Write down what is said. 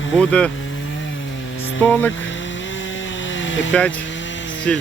Буде столик і 5 стільчиків.